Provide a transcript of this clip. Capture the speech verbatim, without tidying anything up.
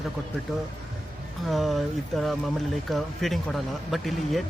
ಕೊಟ್ಬಿಟ್ಟು ಆ, ಈ ಥರ ಮಾಮೂಲಿ ಲೈಕ್ ಫೀಡಿಂಗ್ ಕೊಡಲ್ಲ. ಬಟ್ ಇಲ್ಲಿ ಏಟ್.